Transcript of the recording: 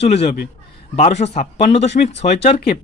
চলে যাবে। 1256.64কে।